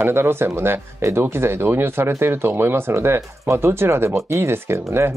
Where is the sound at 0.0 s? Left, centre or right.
Right.